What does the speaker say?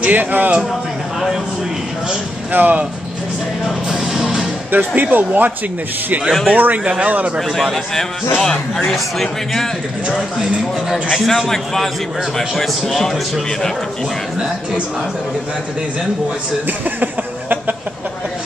Yeah, there's people watching this shit. You're boring the hell out of everybody. Are you sleeping yet? I sound like Fozzie Bear. My voice alone should be enough to keep you. In that case, I better get back to these invoices.